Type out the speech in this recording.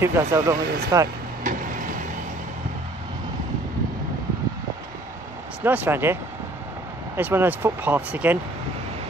That's how long it is back. It's nice round here. There's one of those footpaths again.